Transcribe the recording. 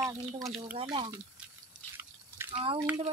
അങ്ങോട്ട് കൊണ്ടുപോകാല്ലേ? ആ, ഇങ്ങോട്ട്.